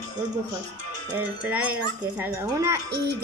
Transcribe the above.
Burbujas. Esperaré a que salga una y